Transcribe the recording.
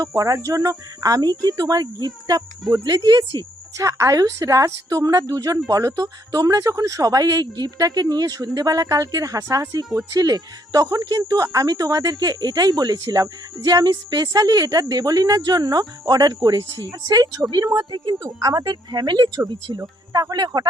করার জন্য আমি কি তোমার গিফটটা বদলে দিয়েছি? আচ্ছা আয়ুষ, রাজ, তোমরা দুজন বলো তো, তোমরা যখন সবাই এই গিফটটাকে নিয়ে সন্ধেবেলা কালকের হাসাহাসি করছিলে, তখন কিন্তু আমি তোমাদেরকে এটাই বলেছিলাম যে আমি স্পেশালি এটা দেবলীনার জন্য অর্ডার করেছি। সেই ছবির মধ্যে কিন্তু আমাদের ফ্যামিলির ছবি ছিল। তাহলে হঠাৎ